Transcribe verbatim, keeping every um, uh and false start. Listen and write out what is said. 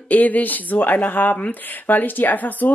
Ewig so eine haben, weil ich die einfach so